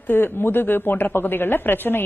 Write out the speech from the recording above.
முதுகு போன்ற பகுதிகளில் பிரச்சனை.